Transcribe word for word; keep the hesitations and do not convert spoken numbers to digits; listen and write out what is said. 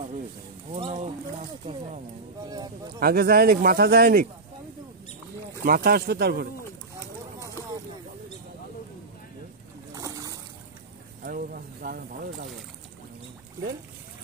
আগে যায়নি, মাথা যায়নি, মাথা আসবে তারপরে।